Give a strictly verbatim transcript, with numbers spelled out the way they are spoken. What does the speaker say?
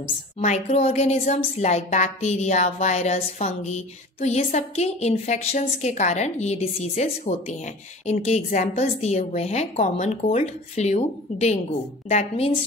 Micro organisms like bacteria, virus, fungi, तो ये सब के इन्फेक्शंस के कारण ये डिसीजेस होती हैं। इनके एग्जाम्पल्स दिए हुए हैं common cold, flu, dengue. That means.